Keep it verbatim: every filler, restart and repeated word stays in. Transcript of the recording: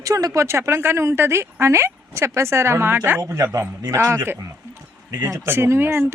ఉండకపోవచ్చు, చెప్పలేం, కానీ ఉంటది అని చెప్పేశారు ఆ మాట. ఓపెన్ చేద్దాం అమ్మ. నీకు నచ్చింది ఓకే. చెప్పమ్మా. నీకేం చెప్తా? నచ్చినవి అంటే.